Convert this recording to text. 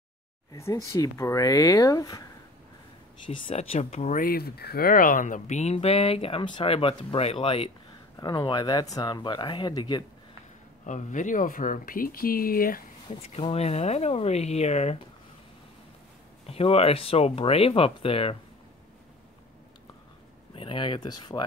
Isn't she brave? She's such a brave girl on the beanbag. I'm sorry about the bright light. I don't know why that's on, but I had to get a video of her. Peaky, what's going on over here? You are so brave up there. Man, I gotta get this flag.